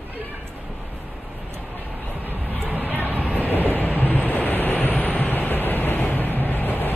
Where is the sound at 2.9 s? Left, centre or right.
Left.